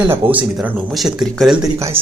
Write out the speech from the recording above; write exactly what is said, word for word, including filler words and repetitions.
पाऊस आहे मित्रांनो, मग शेतकरी करेल तरी काय?